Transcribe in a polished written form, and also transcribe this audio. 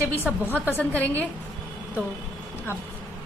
भी सब बहुत पसंद करेंगे। तो आप।